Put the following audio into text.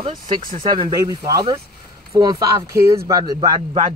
6 and 7 baby fathers, 4 and 5 kids by